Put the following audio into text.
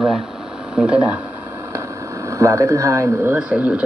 Ra như thế nào. Và cái thứ hai nữa sẽ dựa trên.